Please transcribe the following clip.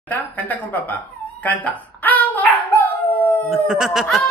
Canta, canta con papá. Canta.